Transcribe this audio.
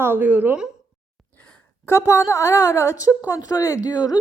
Sağlıyorum. Kapağını ara ara açıp kontrol ediyoruz.